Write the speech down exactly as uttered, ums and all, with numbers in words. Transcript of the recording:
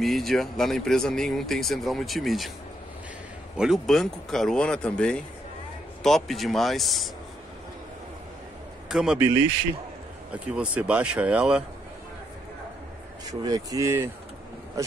Lá na empresa nenhum tem central multimídia. Olha o banco carona também, top demais. Cama beliche, aqui você baixa ela. Deixa eu ver aqui.